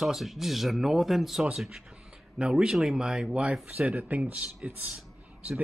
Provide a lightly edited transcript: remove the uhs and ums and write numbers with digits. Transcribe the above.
Sausage. This is a northern sausage. Now, originally my wife said that she